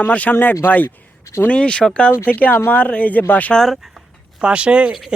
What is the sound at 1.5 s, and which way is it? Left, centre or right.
Speech, centre.